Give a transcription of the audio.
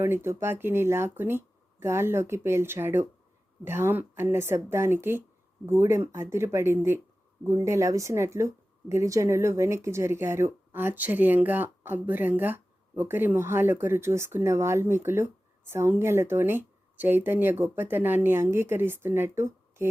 తుపాకీని లాక్కుని గాల్లోకి పేల్చాడు. ఢామ్ అన్న శబ్దానికి గూడెం అదిరిపడింది. గుండెలవిసినట్లు గిరిజనులు వెనక్కి జరిగారు. ఆశ్చర్యంగా అబ్బురంగా ఒకరి మొహాలొకరు చూసుకున్న వాల్మీకులు సంజ్ఞలతోనే చైతన్య గొప్పతనాన్ని అంగీకరిస్తున్నట్టు.